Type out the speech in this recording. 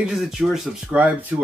Pages that you are subscribed to.